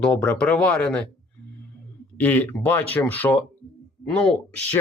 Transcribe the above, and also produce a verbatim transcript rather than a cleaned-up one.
Добре приварене. І бачимо, що, ну, ще.